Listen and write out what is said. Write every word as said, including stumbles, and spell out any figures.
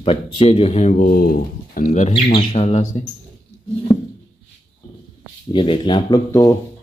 बच्चे जो हैं वो अंदर हैं माशाअल्लाह से, ये देख लें आप लोग। तो।